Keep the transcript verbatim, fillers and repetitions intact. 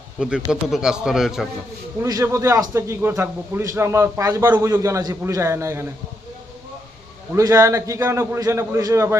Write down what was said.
প্রতি কতটুকু আস্থা রয়েছে আপনার? পুলিশের প্রতি আস্থা কী করে থাকবো? পুলিশরা আমরা পাঁচবার অভিযোগ জানাচ্ছি, পুলিশ আয় না এখানে। পুলিশ আয় না, কী কারণে পুলিশ আয় না? পুলিশের ব্যাপার।